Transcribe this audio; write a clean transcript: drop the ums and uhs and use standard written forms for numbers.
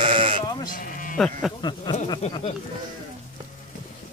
Dames.